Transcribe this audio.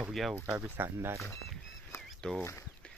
हो गया, वो काफ़ी शानदार है। तो।